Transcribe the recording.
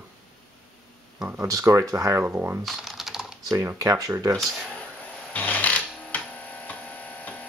I'll just go right to the higher level ones. So, you know, capture a disk.